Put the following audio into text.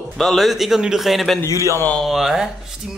Wel leuk dat ik dan nu degene ben die jullie allemaal.